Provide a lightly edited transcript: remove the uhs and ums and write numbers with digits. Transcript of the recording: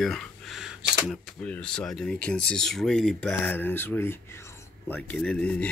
Here, just gonna put it aside, and you can see it's really bad, and it's really like